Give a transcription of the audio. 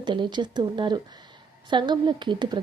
తెలియజేస్తూ ఉన్నారు. సంఘంలో కీర్తి.